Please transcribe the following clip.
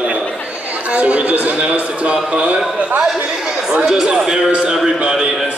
So we just announced the top five, or just embarrass everybody and